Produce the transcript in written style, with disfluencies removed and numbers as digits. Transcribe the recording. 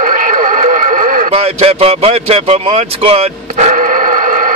Bye, Peppa. Bye, Peppa. Mod Squad.